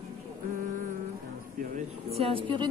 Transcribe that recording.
C'est inspiré.